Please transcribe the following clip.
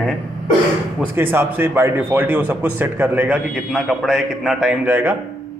हैं उसके हिसाब से बाय डिफ़ॉल्ट ही वो सब कुछ सेट कर लेगा कि कितना कपड़ा है, कितना टाइम जाएगा।